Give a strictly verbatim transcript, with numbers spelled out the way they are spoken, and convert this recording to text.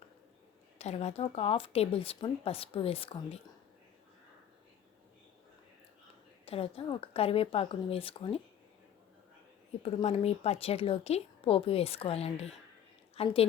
తర్వాత ఒక half table spoon పసుపు వేసుకోండి. తర్వాత ఒక కరివేపాకును వేసుకొని ఇప్పుడు మనం ఈ పచ్చడిలోకి పోపు వేసుకోవాలండి. అంతే.